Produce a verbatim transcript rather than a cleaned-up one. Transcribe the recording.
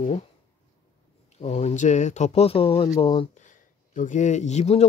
어, 이제 덮어서 한번 여기에 이 분 정도.